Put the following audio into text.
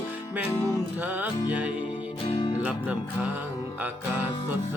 แมงมุมทักใหญ่ ลับน้ำค้างอากาศสดใส